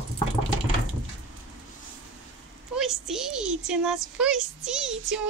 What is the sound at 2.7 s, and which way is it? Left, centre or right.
A child's voice, centre.